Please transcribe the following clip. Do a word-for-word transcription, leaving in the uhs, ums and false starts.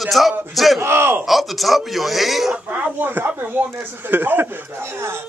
The top, Jimmy, oh. Off the top of your head? I, I want, I've been wanting that since they told me about it.